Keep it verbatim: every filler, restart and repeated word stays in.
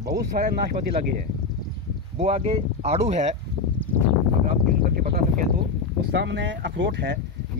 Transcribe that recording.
बहुत सारे नाशपाती लगे हैं। वो आगे आड़ू है, अगर आप जूम करके बता सकें तो। वो सामने अखरोट है।